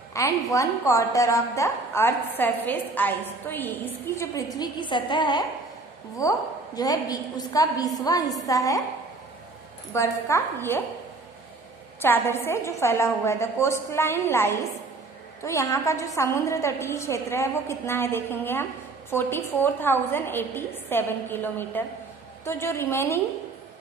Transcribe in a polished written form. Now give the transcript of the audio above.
And one quarter of the earth surface ice. तो ये इसकी जो पृथ्वी की सतह है वो जो है उसका 20वां हिस्सा है बर्फ का, ये चादर से जो फैला हुआ है। The coast line lies, तो यहाँ का जो समुद्र तटीय क्षेत्र है वो कितना है देखेंगे हम, 44,087 किलोमीटर। तो जो रिमेनिंग